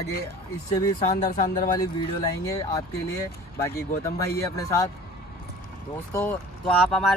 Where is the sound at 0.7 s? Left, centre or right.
Left.